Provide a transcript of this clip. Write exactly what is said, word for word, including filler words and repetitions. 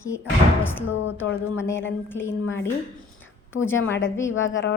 ಹೊಸ್ಲು ತೊಳೆದು ಮನೆಯೆಲ್ಲ ಕ್ಲೀನ್ ಮಾಡಿ ಪೂಜೆ ಮಾಡಿದ್ವಿ. ಇವಾಗ.